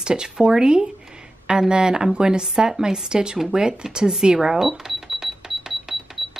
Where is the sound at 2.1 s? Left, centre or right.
Centre.